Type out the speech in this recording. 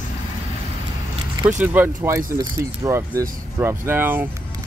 Push this button twice and the seat drop. This drops down.